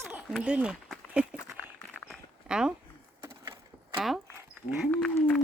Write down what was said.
Nandun eh. Aw? Aw?